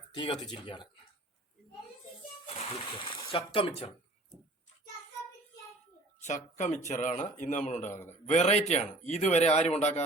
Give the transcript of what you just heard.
തീ കത്തിച്ചിരിക്കുകയാണ്. ചക്ക മിച്ചർ, ചക്ക മിച്ചറാണ് ഇന്ന് നമ്മൾ ഉണ്ടാക്കുന്നത്. വെറൈറ്റിയാണ്, ഇതുവരെ ആരും ഉണ്ടാക്കാത്ത.